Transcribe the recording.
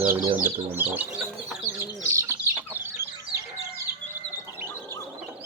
வெளியே வந்துட்டுருக்கோம் ப்ரோ.